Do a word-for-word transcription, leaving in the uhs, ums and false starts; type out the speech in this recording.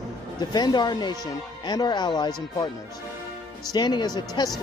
Defend our nation and our allies and partners, standing as a testament.